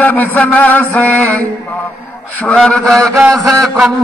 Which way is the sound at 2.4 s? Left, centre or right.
Centre.